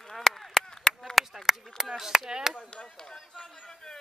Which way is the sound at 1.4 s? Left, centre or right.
Centre.